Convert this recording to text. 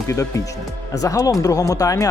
Підопічним. Загалом в другому таймі.